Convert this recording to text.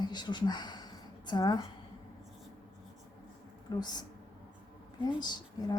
Jakieś różne cele. Plus 5 i raz.